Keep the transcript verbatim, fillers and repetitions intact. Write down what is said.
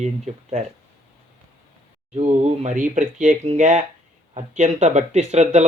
అని చెప్తారు. మరీ ప్రత్యేకంగా అత్యంత భక్తి శ్రద్ధల.